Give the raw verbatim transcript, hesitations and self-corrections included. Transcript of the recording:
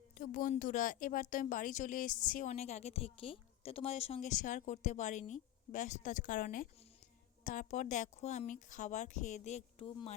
তো বন্ধুরা, এবার তো আমি বাড়ি চলে এসেছি অনেক আগে থেকেই, তো তোমাদের সঙ্গে শেয়ার করতে পারিনি ব্যস্ততার কারণে। তারপর দেখো আমি খাবার খেয়ে দিয়ে একটু।